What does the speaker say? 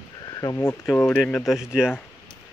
Хомутка во время дождя.